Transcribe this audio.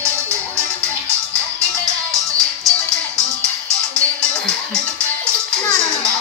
No.